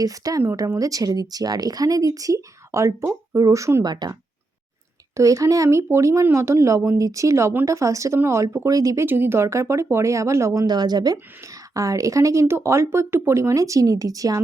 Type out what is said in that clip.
পেস্টটা আমি ওটার মধ্যে ছেড়ে দিচ্ছি। আর এখানে দিচ্ছি অল্প রসুন বাটা। তো এখানে আমি পরিমাণ মতন লবণ দিচ্ছি। লবণটা ফার্স্টে তোমরা অল্প করেই দিবে, যদি দরকার পড়ে পরে আবার লবণ দেওয়া যাবে। আর এখানে কিন্তু অল্প একটু পরিমাণে চিনি দিচ্ছি।